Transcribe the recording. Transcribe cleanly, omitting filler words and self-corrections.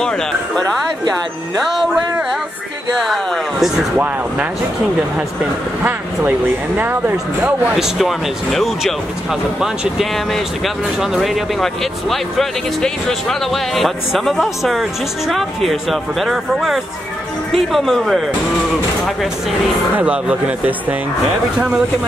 Florida, but I've got nowhere else to go. This is wild. Magic Kingdom has been packed lately, and now there's no one. This storm is no joke. It's caused a bunch of damage. The governor's on the radio being like, it's life-threatening, it's dangerous, run away. But some of us are just trapped here, so for better or for worse, People Mover. Ooh, Progress City. I love looking at this thing. Every time I look at my